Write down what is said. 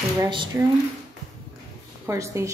The restroom. Of course, they